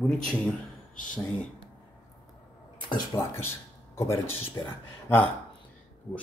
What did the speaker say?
Bonitinho, sem as placas, como era de se esperar. Ah, o